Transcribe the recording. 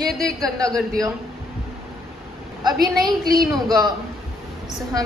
ये देख गंदा कर दिया, अभी नहीं क्लीन होगा। So हम।